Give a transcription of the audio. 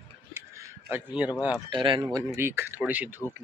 आज near by after and one week थोड़ी सी धूप।